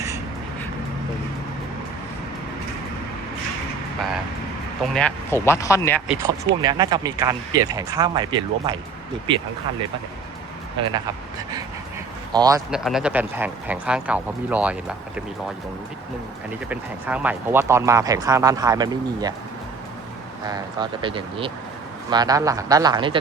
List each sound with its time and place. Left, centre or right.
4.8 s speech: centre
6.1 s speech: centre
12.3 s speech: centre
16.6 s speech: centre
20.5 s speech: centre